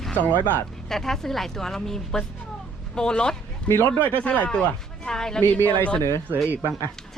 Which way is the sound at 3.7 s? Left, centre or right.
Left.